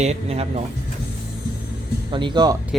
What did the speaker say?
Test นะครับเนาะ ตอนนี้ก็